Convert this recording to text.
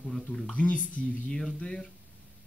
Прокуратуры внести в ЕРДР.